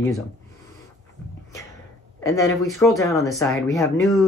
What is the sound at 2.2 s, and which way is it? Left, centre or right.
Speech, centre.